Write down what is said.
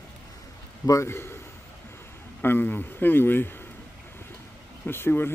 But I don't know. Anyway, let's see what